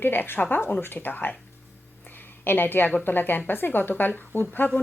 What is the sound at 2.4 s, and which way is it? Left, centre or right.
A woman's voice, left.